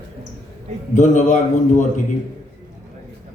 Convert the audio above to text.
ধন্যবাদ বন্ধুবর থেকে।